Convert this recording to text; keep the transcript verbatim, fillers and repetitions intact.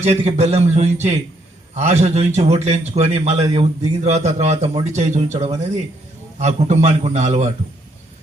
చేతికి బెల్లం చూపించి, ఆశ చూపించి ఓట్లు వేయించుకొని, మళ్ళీ దిగిన తర్వాత తర్వాత మొండి చేయి చూపించడం అనేది ఆ కుటుంబానికి ఉన్న అలవాటు.